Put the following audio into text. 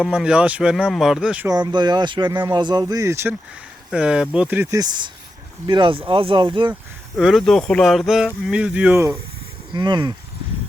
Zaman yağış ve nem vardı. Şu anda yağış ve nem azaldığı için botrytis biraz azaldı. Ölü dokularda mildiyonun